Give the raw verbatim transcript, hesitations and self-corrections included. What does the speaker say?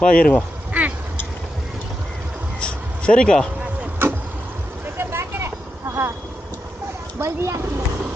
வா, ஏறு வா. சரிக்கா. ஆஹா. பல்தியா.